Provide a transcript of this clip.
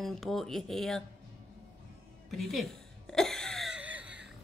And brought you here. But he did.